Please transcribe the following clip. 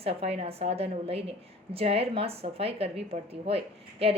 સફાઈના સાધનો લઈને જાહેરમાં સફાઈ કરવી પડતી હોય ત્યારે.